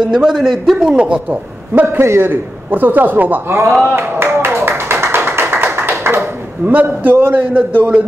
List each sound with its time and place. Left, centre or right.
0.0 s a woman's voice: centre
1.8 s a man's voice: right
2.7 s a man's voice: right
3.4 s a man's voice: right
3.9 s a sound: right
5.0 s tap: right
6.6 s a man's voice: right